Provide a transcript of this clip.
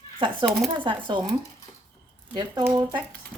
สะสมค่ะสะสม เดี๋ยวโตสัก